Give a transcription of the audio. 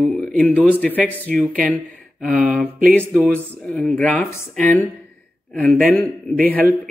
In those defects you can place those grafts, and then they help.